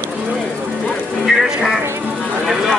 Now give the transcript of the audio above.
Κύριος.